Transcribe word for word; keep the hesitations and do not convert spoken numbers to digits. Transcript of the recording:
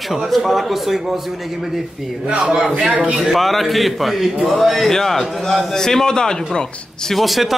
Vou te falar que eu sou igualzinho o Neguinho B D P. Não, agora vem aqui. Para aqui, pai. Viado. Sem maldade, Bronx. Se você tá